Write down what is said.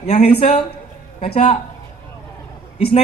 Yang handsome, kacak. Isnaini.